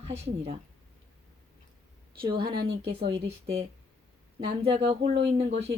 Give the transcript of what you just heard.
하시니라. 주 하나님께서 이르시되 남자가 홀로 있는 것이